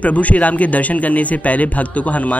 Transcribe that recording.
प्रभु श्री राम के दर्शन करने से पहले भक्तों को हनुमान